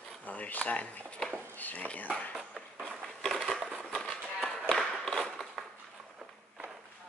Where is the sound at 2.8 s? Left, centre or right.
Centre.